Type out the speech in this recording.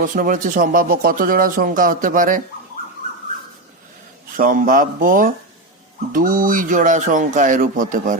প্রশ্ন বলেছে সম্ভাব্য কত জোড়া সংখ্যা হতে পারে? সম্ভাব্য 2 জোড়া সংখ্যা এরূপ হতে পারে।